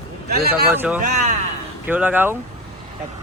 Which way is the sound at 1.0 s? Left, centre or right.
Right.